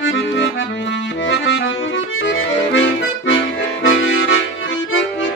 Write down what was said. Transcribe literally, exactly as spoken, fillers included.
(no speech)